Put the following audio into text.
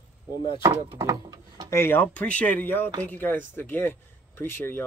We'll match it up again. Hey, y'all, appreciate it, y'all. Thank you guys again. Appreciate y'all.